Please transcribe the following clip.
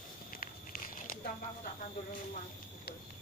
Ditampakmu tak tandur nang omah.